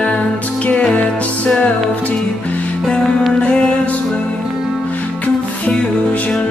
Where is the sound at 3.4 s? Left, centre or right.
Left.